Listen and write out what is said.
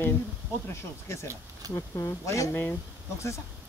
Autre chose que cela. Voyez? Amen. Donc c'est ça.